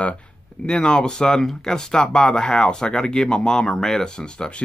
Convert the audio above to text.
Then all of a sudden, I got to stop by the house. I got to give my mom her medicine stuff.